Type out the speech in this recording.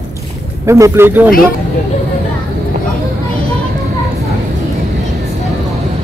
Ay, may playground oh.